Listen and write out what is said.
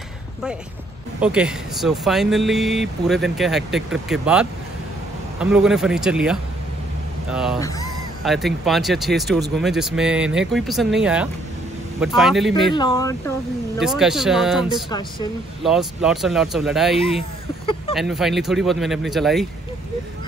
Bye. Okay, so finally पूरे दिन के हेक्टिक ट्रिप के बाद हम लोगों ने फर्नीचर लिया। I think 5 या 6 स्टोर्स घूमे जिसमें इन्हें कोई पसंद नहीं आया, बट फाइनली में discussions, lots and lots of लड़ाई, एंड फाइनली थोड़ी बहुत मैंने अपनी चलाई।